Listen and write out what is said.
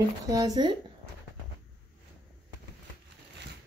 Closet.